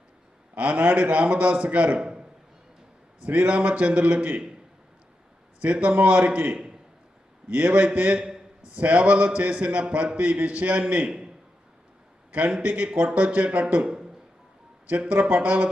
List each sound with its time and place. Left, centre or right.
0.5 s a man's voice: right
2.0 s a sound: centre
3.2 s a man's voice: right
5.6 s a man's voice: right
12.6 s a man's voice: right